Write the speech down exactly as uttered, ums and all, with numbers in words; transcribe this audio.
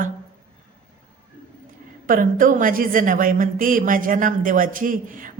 परंतु माझी जनाबाई म्हणती, माझ्या नामदेवाची.